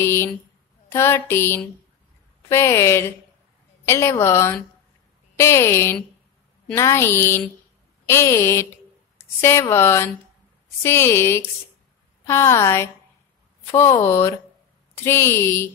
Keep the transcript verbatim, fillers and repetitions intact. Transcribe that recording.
Thirteen, twelve, eleven, ten, nine, eight, seven, six, five, four, three.